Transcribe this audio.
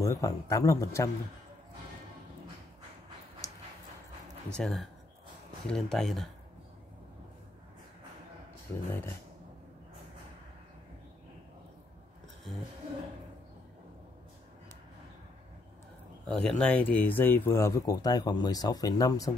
Mới khoảng 85% thôi. Mình xem nào, khi lên tay này, lên tay đây. Ở hiện nay thì dây vừa với cổ tay khoảng 16,5 cm.